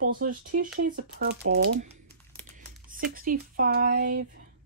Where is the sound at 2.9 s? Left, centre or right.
Right.